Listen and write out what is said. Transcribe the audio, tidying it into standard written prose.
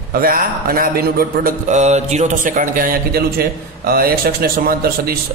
હવે આ અને આ બેનું dot product zero થશે, કારણ કે અહીંયા કીધેલું છે એક્સ અક્ષને સમાંતર સદિશ.